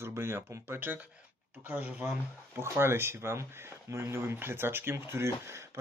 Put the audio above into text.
Zrobienia pompeczek. Pokażę wam, pochwalę się wam moim nowym plecaczkiem, który